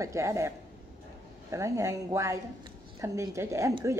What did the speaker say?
Là trẻ đẹp. Ta nói ngang quay đó, thanh niên trẻ trẻ mà cưới.